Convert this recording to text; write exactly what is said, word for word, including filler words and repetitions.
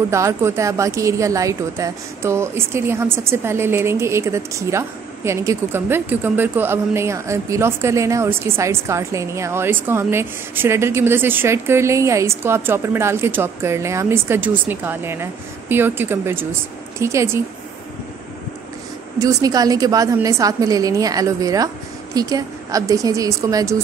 Dark होता है, बाकी एरिया लाइट होता है। तो इसके लिए हम सबसे पहले ले लेंगे एक अदद खीरा यानी कि क्यूकम्बर। क्यूकम्बर को अब हमने यहाँ पील ऑफ कर लेना है और उसकी साइड्स काट लेनी है और इसको हमने श्रेडर की मदद से श्रेड कर लें या इसको आप चॉपर में डाल के चॉप कर लें। हमने इसका जूस निकाल लेना है, pure cucumber juice, ठीक है जी। जूस निकालने के बाद हमने साथ में ले लेनी है एलोवेरा, ठीक है। अब देखें जी, इसको मैं जूस।